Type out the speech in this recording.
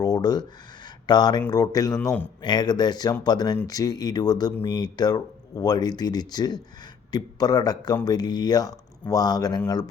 Road tarring റോട്ടിൽ നിന്നും ഏകദേശം 15-20 മീറ്റർ വഴി തിരിച്ച് ടിപ്പറടക്കം വലിയ വാഹനങ്ങൾ.